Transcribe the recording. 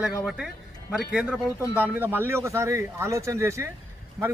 కాబట్టి మరి కేంద్ర ప్రభుత్వం దాని మీద మళ్ళీ ఒకసారి ఆలోచన చేసి మరి.